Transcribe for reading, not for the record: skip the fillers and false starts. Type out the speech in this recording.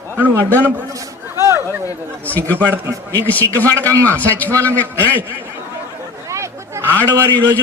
అని వడ్డానం సిగ్గుపడుతుంది. నీకు సిగ్గుపడకమ్మా, చచ్చిపోవాలని. ఆడవారు ఈ రోజు.